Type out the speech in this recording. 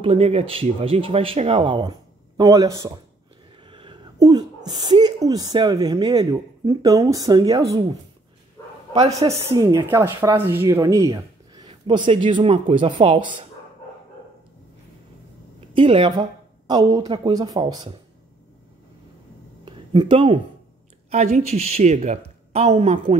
Negativa. A gente vai chegar lá, ó. Então, olha só. Se o céu é vermelho, então o sangue é azul. Parece assim, aquelas frases de ironia. Você diz uma coisa falsa e leva a outra coisa falsa. Então, a gente chega a uma